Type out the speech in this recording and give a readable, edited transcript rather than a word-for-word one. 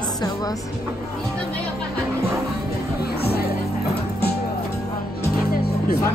Servus.